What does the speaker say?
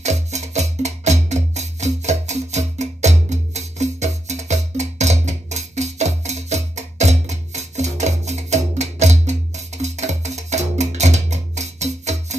(no speech)